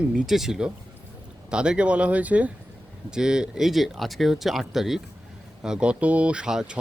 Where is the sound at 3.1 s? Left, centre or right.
Centre.